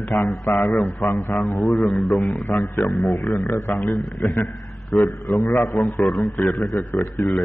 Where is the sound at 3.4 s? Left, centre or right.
Left.